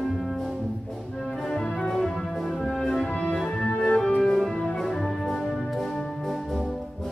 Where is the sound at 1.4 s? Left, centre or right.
Centre.